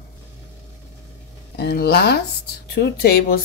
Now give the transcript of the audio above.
And last, 2 tablespoons.